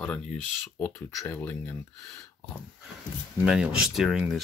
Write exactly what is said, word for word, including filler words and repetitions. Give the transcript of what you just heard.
I don't use auto traveling and um, manual steering. There's